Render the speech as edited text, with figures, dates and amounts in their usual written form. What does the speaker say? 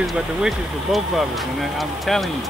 But the wish is for both of us, and I'm telling you.